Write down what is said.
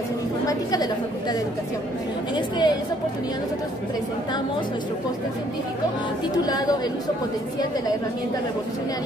Informática de la Facultad de Educación. En esta oportunidad nosotros presentamos nuestro póster científico titulado El uso potencial de la herramienta revolucionaria.